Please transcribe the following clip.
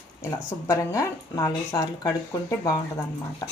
ఇలా శుభ్రంగా 4 సార్లు కడుక్కుంటే బాగుంటుంది అన్నమాట.